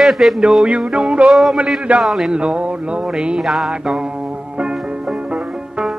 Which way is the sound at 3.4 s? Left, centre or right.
Centre.